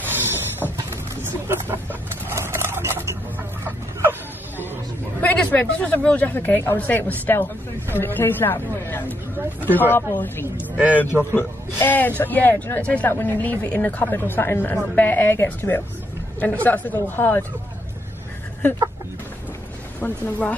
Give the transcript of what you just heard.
Put it this way, if this was a real Jaffa cake, I would say it was stale. Because it tastes like cardboard. Air and chocolate. Air and yeah, do you know what it tastes like when you leave it in the cupboard or something and bare air gets to it and it starts to go hard? One's in a rush.